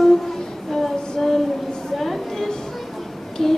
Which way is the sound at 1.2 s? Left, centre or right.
Centre.